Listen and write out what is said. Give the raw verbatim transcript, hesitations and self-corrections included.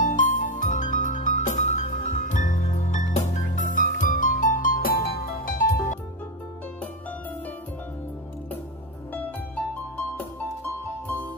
(no speech)